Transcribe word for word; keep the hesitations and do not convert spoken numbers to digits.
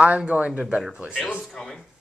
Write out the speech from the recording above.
I'm going to better places. Caleb's coming.